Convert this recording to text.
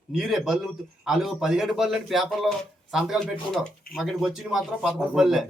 నీరే బళ్ళు. వాళ్ళు 17 బళ్ళు అని పేపర్లో సంతకాలు పెట్టుకున్నారు. మాకు ఇక్కడికి వచ్చింది మాత్రం 11 బల్లే.